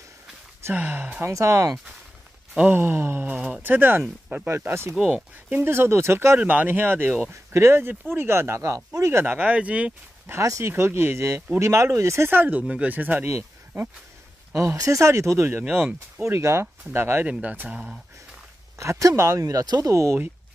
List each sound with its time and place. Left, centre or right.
0.7 s speech: right
1.3 s speech: right
9.2 s speech: centre
10.4 s speech: right
10.7 s speech: right
12.3 s speech: right
13.3 s a sound: right
14.5 s speech: right
17.3 s speech: centre
18.8 s speech: right
19.9 s speech: right